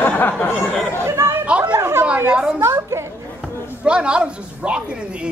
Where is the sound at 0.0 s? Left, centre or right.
Left.